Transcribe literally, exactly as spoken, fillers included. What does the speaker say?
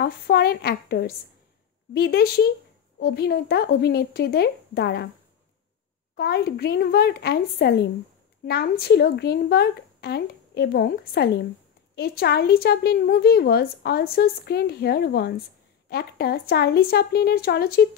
Of foreign actors, বিদেশি অভিনেতা অভিনেত্রীদের দ্বারা। Called Greenberg and Salim, নাম ছিল গ্রিনবার্গ অ্যান্ড এবং Salim. A Charlie Chaplin movie was also screened here once. একটা চার্লি চ্যাপলিনের চলচ্চিত্র।